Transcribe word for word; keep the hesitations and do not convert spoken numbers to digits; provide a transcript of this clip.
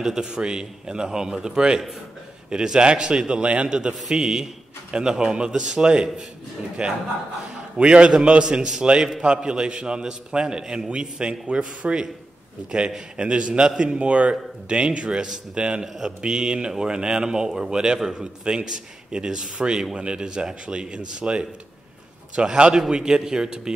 Of the free and the home of the brave. It is actually the land of the fee and the home of the slave, okay? We are the most enslaved population on this planet, and we think we're free, okay? And there's nothing more dangerous than a being or an animal or whatever who thinks it is free when it is actually enslaved. So how did we get here to be